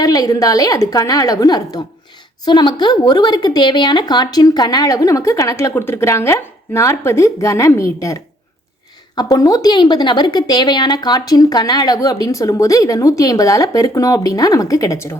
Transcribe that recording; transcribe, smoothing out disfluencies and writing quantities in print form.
இருந்தாலே அது கன அளவுன்னு அர்த்தம். ஸோ நமக்கு ஒருவருக்கு தேவையான காற்றின் கன அளவு நமக்கு கணக்கில் கொடுத்துருக்குறாங்க 40 கன மீட்டர். அப்போ 150 நபருக்கு தேவையான காற்றின் கன அளவு அப்படின்னு சொல்லும்போது இதை 150ஆல் பெருக்கணும் அப்படின்னா நமக்கு கிடைச்சிரும்.